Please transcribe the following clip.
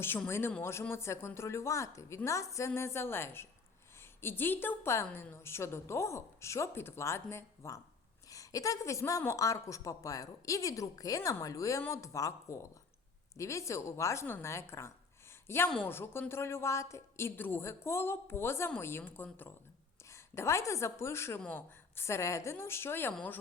Що ми не можемо це контролювати, від нас це не залежить. І дійте впевнено щодо того, що підвладне вам. І так візьмемо аркуш паперу і від руки намалюємо два кола. Дивіться уважно на екран. Я можу контролювати, і друге коло поза моїм контролем. Давайте запишемо всередину, що я можу.